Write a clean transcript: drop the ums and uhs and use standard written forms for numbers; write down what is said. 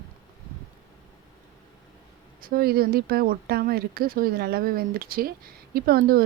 So இது வந்து இப்போ ஒட்டாமல் இருக்குது. ஸோ இது நல்லாவே வெந்துருச்சு. இப்போ வந்து.